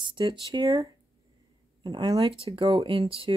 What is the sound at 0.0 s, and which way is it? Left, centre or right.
Speech, centre.